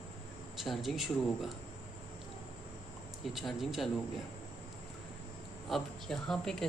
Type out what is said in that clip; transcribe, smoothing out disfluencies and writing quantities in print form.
Charging शुरू होगा। ये चार्जिंग चालू हो गया। अब यहाँ पे कैसे